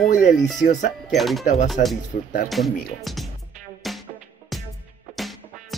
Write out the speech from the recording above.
Muy deliciosa que ahorita vas a disfrutar conmigo.